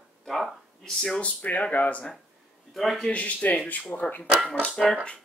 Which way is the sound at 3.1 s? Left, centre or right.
Left.